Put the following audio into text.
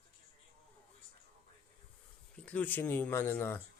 Підключений у мене на.